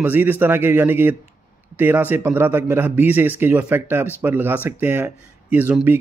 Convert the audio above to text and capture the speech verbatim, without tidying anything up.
मज़ीद इस तरह के यानी कि तेरह से पंद्रह तक मेरा बीस है इसके जो इफेक्ट है आप इस पर लगा सकते हैं। ये ज़ुम्बी।